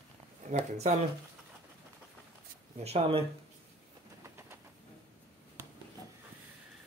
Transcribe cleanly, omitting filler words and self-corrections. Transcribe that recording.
Nakręcamy, mieszamy.